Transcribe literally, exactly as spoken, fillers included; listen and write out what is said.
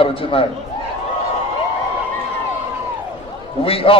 Tonight. We are.